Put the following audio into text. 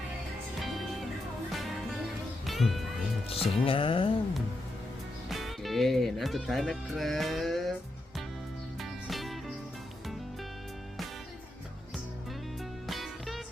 สวยงาม โอเคน้ำสุดท้ายนะครับ